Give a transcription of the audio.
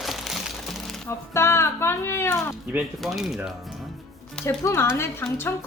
없다, 꽝이에요. 이벤트 꽝입니다. 제품 안에 당첨.